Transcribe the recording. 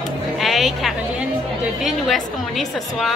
Hey Caroline, devine où est-ce qu'on est ce soir?